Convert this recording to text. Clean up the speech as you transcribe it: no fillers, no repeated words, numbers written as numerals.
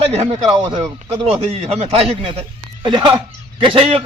હમે કરાવો છે, કદડો થઈ હમે થાય છે કે નહીં થાય? એટલે કે છે.